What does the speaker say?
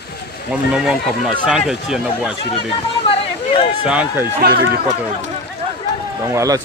Ngom no mon kamuna sanke ci na bo asire degi. Sanke sire degi poto. Donc ala.